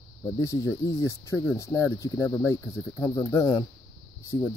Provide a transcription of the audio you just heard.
But this is your easiest trigger and snare that you can ever make, because if it comes undone, you see what